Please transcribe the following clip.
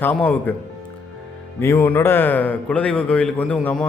ஷாமாவுக்கு. நீ உன்னோட குலதெய்வ கோயிலுக்கு வந்து உங்கள் அம்மா.